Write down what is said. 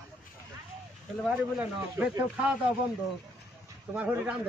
তাহলে বাড়ি বলে না, বেতেও খাওয়া দাওয়া বন্ধ, তোমার হরি রান্ধে।